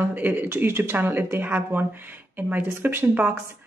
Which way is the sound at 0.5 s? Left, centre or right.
Right.